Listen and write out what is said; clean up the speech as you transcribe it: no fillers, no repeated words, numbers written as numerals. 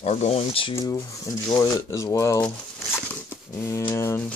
are going to enjoy it as well. And